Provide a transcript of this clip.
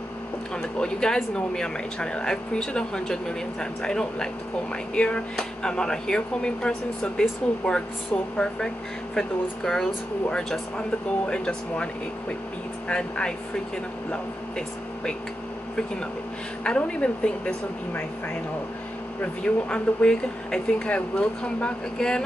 On the go. You guys know me on my channel. I've preached it 100 million times. I don't like to comb my hair. I'm not a hair combing person, so this will work so perfect for those girls who are just on the go and just want a quick beat. And I freaking love this wig. Freaking love it. I don't even think this will be my final review on the wig. I think I will come back again.